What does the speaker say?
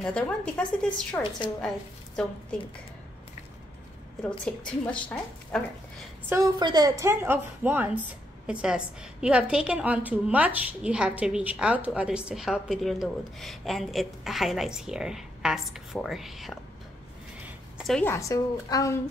Another one, because it is short, so I don't think it'll take too much time. Okay, so for the Ten of Wands, it says, you have taken on too much, you have to reach out to others to help with your load. And it highlights here, ask for help. So yeah, so